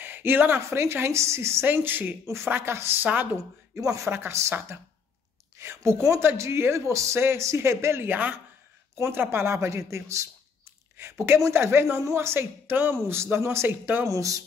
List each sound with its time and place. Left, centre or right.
0.0 s a sound: right
0.6 s speech: right
1.7 s speech: right
3.0 s speech: right
3.8 s a man's voice: right
4.1 s speech: right
5.6 s a man's voice: right
8.1 s speech: right
9.0 s speech: right
14.0 s a man's voice: right